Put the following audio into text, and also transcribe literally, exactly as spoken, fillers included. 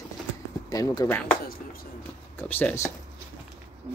Then we'll go round. Go upstairs, go upstairs. Go upstairs.